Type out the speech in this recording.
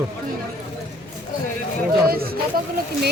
সাদাগুলো কি?